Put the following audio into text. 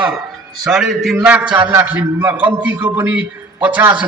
3.5 लाख 4 लाख लिम्बुमा कम्तीको पनि 50।